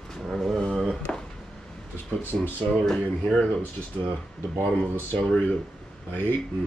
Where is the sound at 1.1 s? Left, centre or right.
Centre.